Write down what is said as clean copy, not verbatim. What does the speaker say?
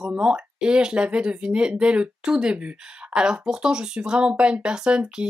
Roman et je l'avais deviné dès le tout début. Alors pourtant je suis vraiment pas une personne qui